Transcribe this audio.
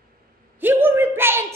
He will reply and